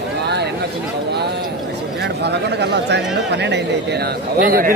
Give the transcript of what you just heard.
11 కల్లా వచ్చాను నేను, 12 అయింది అయితే. నేను చెప్పిన.